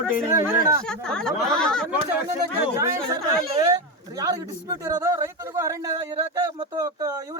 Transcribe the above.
ಯಾರಿಗೆ ಡಿಸ್ಪ್ಯೂಟ್ ಇರೋದು? ರೈತರಿಗೂ ಅರಣ್ಯ ಇಲಾಖೆ ಮತ್ತು ಇವ್ರ.